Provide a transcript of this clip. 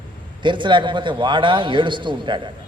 తీర్చలేకపోతే వాడా ఏడుస్తూ ఉంటాడు.